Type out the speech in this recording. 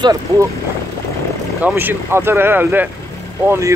Bu kamışın atarı herhalde 10-20.